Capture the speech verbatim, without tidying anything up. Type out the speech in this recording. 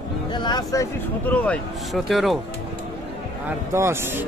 Last চাইছি সতেরো ভাই। সতেরো আর দশ।